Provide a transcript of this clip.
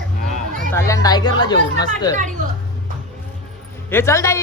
चालल्या टायगरला जेवून मस्त. हे चल ताई.